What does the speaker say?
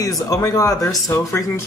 Oh my god, they're so freaking